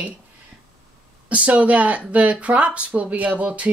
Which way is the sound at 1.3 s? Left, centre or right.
Right.